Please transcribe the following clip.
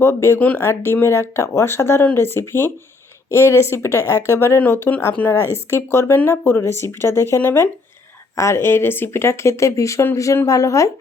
বেগুন আর ডিমের একটা অসাধারণ রেসিপি। এই রেসিপিটা একেবারে নতুন, আপনারা স্কিপ করবেন না, পুরো রেসিপিটা দেখে নেবেন। আর এই রেসিপিটা খেতে ভীষণ ভীষণ ভালো হয়।